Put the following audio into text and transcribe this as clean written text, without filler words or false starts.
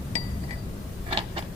(no speech)